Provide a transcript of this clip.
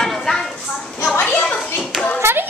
Yeah, why do you have a big How do